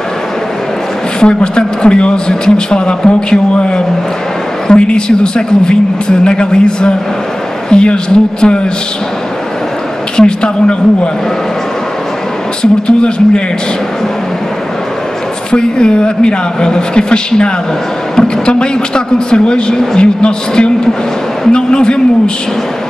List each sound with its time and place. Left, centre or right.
1.2 s a woman's voice: left
10.1 s a woman's voice: left
12.8 s a woman's voice: left
15.5 s a woman's voice: left